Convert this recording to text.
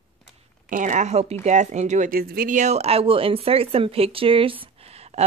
And I hope you guys enjoyed this video. I will insert some pictures.